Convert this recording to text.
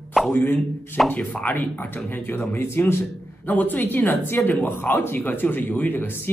头晕、身体乏力啊，整天觉得没精神。那我最近呢接诊过好几个，就是由于这个心。